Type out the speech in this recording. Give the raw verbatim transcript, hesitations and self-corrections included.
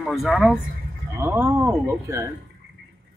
Marzano's. Oh, okay.